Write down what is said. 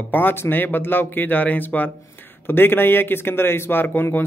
5 नए बदलाव किए जा रहे हैं इस बार। तो देखना ही है कि इसके अंदर इस बार कौन कौन।